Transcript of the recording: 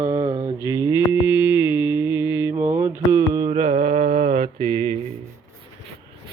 আজি মধুরাতে।